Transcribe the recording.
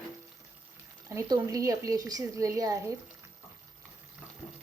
आणि तोंडली ही आपली अशी शिजलेली आहेत.